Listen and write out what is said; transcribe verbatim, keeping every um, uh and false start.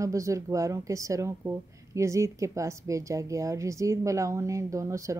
बुज़ुर्गवारों के सरों को यज़ीद के पास भेजा गया और यज़ीद मलाऊन ने इन दोनों सरों।